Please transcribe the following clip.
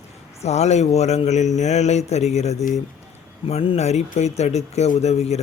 சாலை ஓரங்களில் நிழலை தருகிறது. மண் அரிப்பை தடுக்க உதவுகிறது.